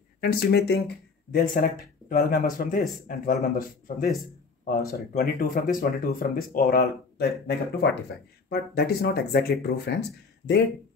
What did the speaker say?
Friends, you may think they'll select 12 members from this and 12 members from this, or sorry, 22 from this, 22 from this, overall they make up to 45. But that is not exactly true, friends. They